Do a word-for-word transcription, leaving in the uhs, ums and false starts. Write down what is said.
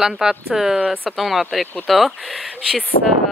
Plantat săptămâna trecută și să